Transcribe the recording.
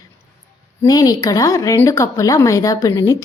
నేను ఇక్కడ 2 కప్పుల మైదా పిండిని.